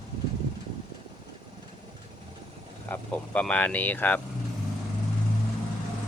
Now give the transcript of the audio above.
ครับผมประมาณนี้ครับ